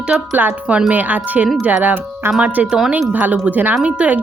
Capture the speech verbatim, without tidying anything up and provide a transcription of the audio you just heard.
প্ল্যাটফর্মে আছেন যারা আমার চাইতে অনেক ভালো বুঝেন। আমি তো।